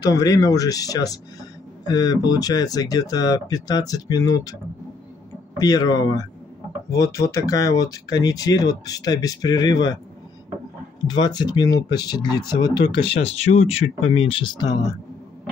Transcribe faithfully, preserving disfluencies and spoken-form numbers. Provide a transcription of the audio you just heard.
Время уже сейчас э, получается где-то пятнадцать минут первого. Вот, вот такая вот канитель, вот считай, без перерыва двадцать минут почти длится. Вот только сейчас чуть-чуть поменьше стало.